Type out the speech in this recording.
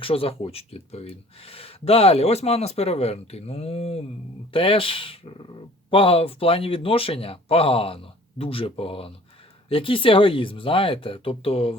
Якщо захочуть, відповідно. Далі, ось Манас перевернутий. Ну, теж в плані відношення погано, дуже погано. Якийсь егоїзм, знаєте? Тобто.